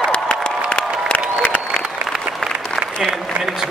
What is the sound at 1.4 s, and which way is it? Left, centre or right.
Applause, left.